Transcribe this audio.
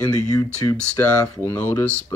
In the YouTube staff will notice, but